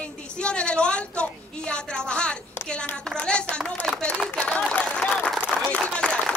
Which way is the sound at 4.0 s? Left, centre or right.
Centre.